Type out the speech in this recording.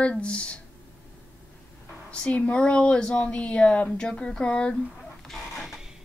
See, Murrow is on the Joker card.